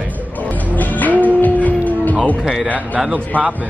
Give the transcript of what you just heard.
Okay, that looks popping.